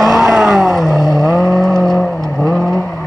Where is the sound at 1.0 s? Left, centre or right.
Left.